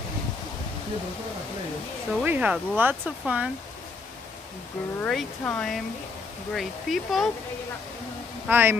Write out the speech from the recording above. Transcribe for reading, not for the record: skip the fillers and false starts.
So we had lots of fun, great time, great people. Hi.